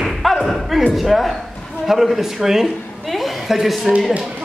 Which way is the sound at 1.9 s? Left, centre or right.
Centre.